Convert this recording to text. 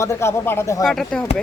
আমাদের কাপড় পাঠাতে হয়। পাঠাতে হবে।